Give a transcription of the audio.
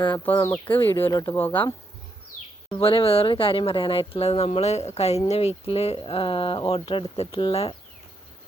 അപ്പോൾ നമുക്ക് വീഡിയോയിലോട്ട് പോകാം. അതുപോലെ വേറൊരു കാര്യം പറയാനായിട്ടുള്ളത്, നമ്മൾ കഴിഞ്ഞ വീക്കിൽ ഓർഡർ എടുത്തിട്ടുള്ള